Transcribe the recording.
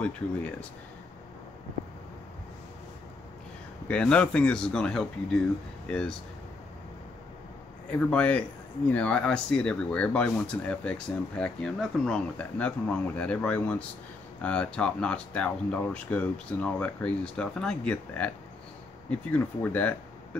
Truly is. Okay, another thing this is going to help you do is everybody, you know, I see it everywhere. Everybody wants an FXM pack. You know, nothing wrong with that. Nothing wrong with that. Everybody wants top-notch $1,000 scopes and all that crazy stuff. And I get that if you can afford that. But